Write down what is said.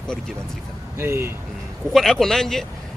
Kwa Rugebanzirikana. Kuko ariko nanjye.